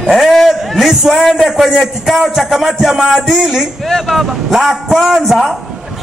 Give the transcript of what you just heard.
Lissu aende kwenye kikao cha kamati ya maadili. La kwanza.